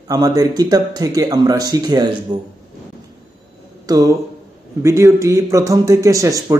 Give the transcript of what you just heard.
আমাদের কিতাব থেকে আমরা শিখে আসব। তো ভিডিওটি প্রথম থেকে শেষ।